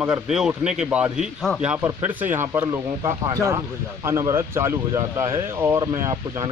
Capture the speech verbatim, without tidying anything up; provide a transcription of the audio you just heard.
मगर देव उठने के बाद ही हाँ। यहाँ पर फिर से यहाँ पर लोगों का आना चालू हो जाता। अनवरत चालू हो जाता है। और मैं आपको जान।